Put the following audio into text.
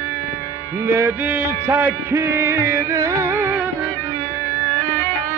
Neri çəkilirdi.